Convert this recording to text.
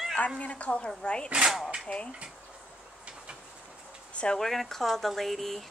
I'm gonna call her right now, okay? So we're gonna call the lady.